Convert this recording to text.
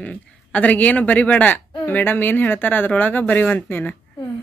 ಅದ್ರಾಗ ಏನು ಬರಿಬೇಡ, ಮೇಡಮ್ ಏನು ಹೇಳ್ತಾರ ಅದ್ರೊಳಗೆ ಬರೀವಂತ ನೀನು.